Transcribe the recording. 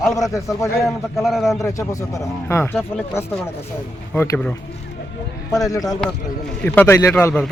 ಹಾಲು ಬರುತ್ತೆ. ಸ್ವಲ್ಪ ಜನ ಏನಂತ ಕಲರ್ ಇದೆ ಅಂದ್ರೆ HF ಅಂತಾರೆ. HF ಅಲ್ಲಿ ಕ್ರಾಸ್ ತಗೊಳತ್ತೆ ಸರ್ ಇದು. Okay bro. 25 litre ಹಾಲು ಬರುತ್ತೆ ಇದು. 25 ಲೀಟ್ರ್ ಹಾಲು ಬರುತ್ತಾ?